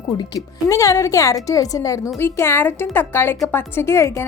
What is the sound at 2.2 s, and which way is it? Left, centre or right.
A woman's voice, left.